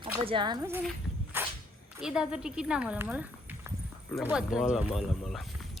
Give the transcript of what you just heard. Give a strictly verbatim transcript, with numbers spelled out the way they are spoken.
આપણે જવાનું છે ને એ દા તો ટિકિટ ના મળે મળે તો બધું. મળે મળે મળે.